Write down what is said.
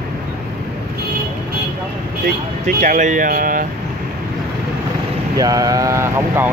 Chiếc Charlie giờ không còn.